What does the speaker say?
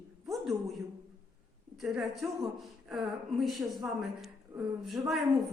Водою. Для цього ми ще з вами вживаємо.